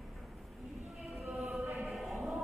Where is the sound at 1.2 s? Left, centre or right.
Centre.